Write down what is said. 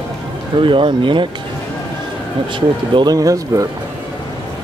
Here we are in Munich. Not sure what the building is, but.